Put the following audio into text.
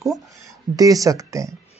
को दे सकते हैं।